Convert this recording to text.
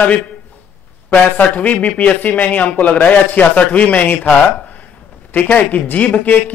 अभी 65वीं बीपीएससी में ही हमको लग रहा है या 66वीं में ही था, ठीक है, कि जीभ के।